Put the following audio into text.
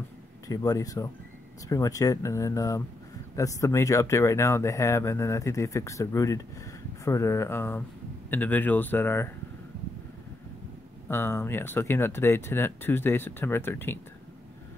To your buddy. So that's pretty much it. And then that's the major update right now they have. And then I think they fixed the rooted for the individuals that are yeah. So it came out today, Tuesday, September 13th.